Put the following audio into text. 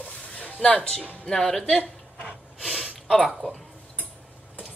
Znači, narode, ovako.